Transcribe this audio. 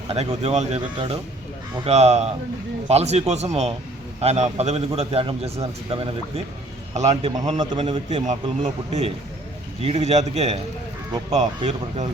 అనేక ఉద్యమాలు చేపట్టాడు. ఒక పాలసీ కోసము ఆయన పదవిని కూడా త్యాగం చేసేదానికి సిద్ధమైన వ్యక్తి. అలాంటి మహోన్నతమైన వ్యక్తి మా కులంలో పుట్టి ఈడిగ జాతికే గొప్ప పేరు ప్రఖ్యాతులు.